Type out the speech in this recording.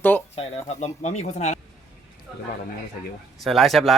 โต๊ะ ใช่แล้วครับ เรามีโฆษณา จะว่าเราไม่ใส่เยอะ ใส่หลายแซ่บหลาย